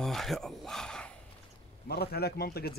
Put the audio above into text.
يا الله. مرت عليك منطقة.